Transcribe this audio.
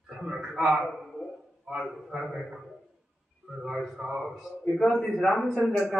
The cat was defending the Vaishnavas. Because this Ramachandra.